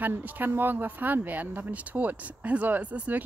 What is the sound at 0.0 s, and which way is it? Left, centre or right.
Speech, right.